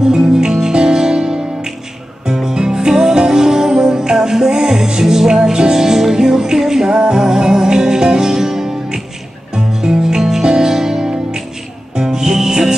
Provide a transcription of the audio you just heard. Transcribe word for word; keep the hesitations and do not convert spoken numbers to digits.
From the moment I met you, I just knew you'd be mine. You touched